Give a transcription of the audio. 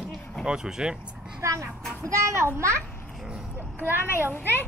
조심. 그 다음에 아빠. 그 다음에 엄마. 그 다음에 영재.